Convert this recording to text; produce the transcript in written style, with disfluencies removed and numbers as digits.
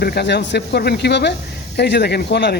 কাজ। এখন সেভ করবেন কিভাবে? এই যে দেখেন কর্নারে।